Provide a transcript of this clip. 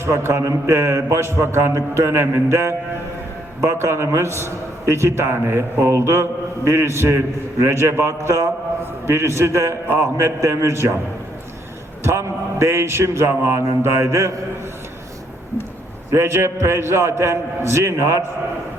Başbakanlık döneminde bakanımız iki tane oldu. Birisi Recep Akdağ, birisi de Ahmet Demircan. Tam değişim zamanındaydı. Recep Bey zaten zinhar.